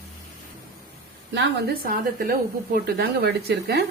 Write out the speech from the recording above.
நான் வந்து சாதத்துல உப்பு போட்டு தாங்க வடிச்சிருக்கேன்.